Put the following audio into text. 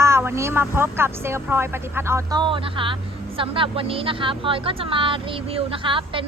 วันนี้มาพบกับเซลล์พลอยปฏิพัฒน์ออโต้นะคะสำหรับวันนี้นะคะพลอยก็จะมารีวิวนะคะ เป็น